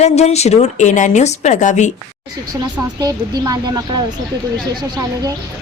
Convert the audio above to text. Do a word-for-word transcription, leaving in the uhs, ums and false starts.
Ranjan Shirur, A nine news, Belagavi. ಶಿಕ್ಷಣ ಸಂಸ್ಥೆ ಬುದ್ಧಿಮಾಂದ್ಯ ಮಕ್ಕಳ ವಸತಿ ವಿಶೇಷ ಶಾಲೆಗೆ.